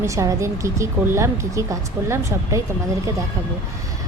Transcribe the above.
আমি সারাদিন কী কী করলাম, কী কী কাজ করলাম, সবটাই তোমাদেরকে দেখাবো।